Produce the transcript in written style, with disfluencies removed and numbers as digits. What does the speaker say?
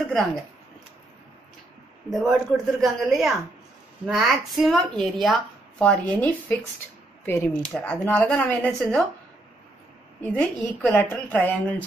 இருக்கிறாங்க. இந்த வேர்ட் கொடுத்துருக்காங்க இல்லையா, maximum area for any fixed perimeter. அதனால தான் நம்ம என்ன செஞ்சோம், இது ஈக்குவலாட்ரல் ட்ரையாங்கிள்.